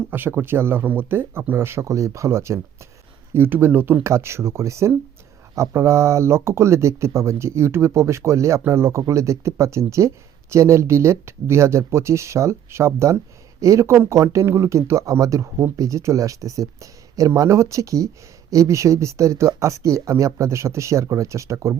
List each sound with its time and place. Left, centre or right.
0.1 s speech: right
3.3 s speech: right